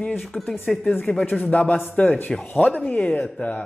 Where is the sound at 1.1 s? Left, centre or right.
Left.